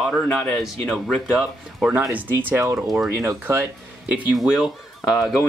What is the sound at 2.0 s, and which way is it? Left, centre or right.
Speech, right.